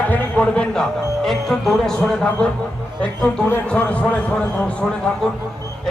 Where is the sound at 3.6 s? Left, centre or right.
Centre.